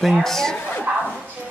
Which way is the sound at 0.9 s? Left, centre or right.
Right.